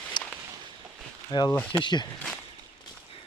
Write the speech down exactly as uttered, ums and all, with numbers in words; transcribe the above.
Hay Allah, keşke.